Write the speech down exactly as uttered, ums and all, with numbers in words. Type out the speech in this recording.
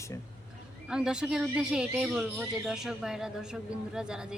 আমি দর্শকের উদ্দেশ্যে এটাই বলবো যে দর্শক ভাইরা, দর্শক বিন্দুরা যারা।